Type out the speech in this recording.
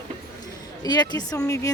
I jakie są mniej